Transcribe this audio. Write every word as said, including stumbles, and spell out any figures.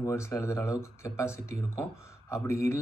வேர்ட்ஸில் எழுதுகிற அளவுக்கு கெப்பாசிட்டி இருக்கும். அப்படி.